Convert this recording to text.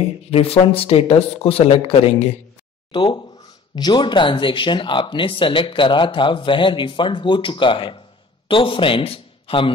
Refund status को select करेंगे। तो जो ट्रांजैक्शन आपने सेलेक्ट करा था वह रिफंड हो चुका है। तो फ्रेंड्स, हम।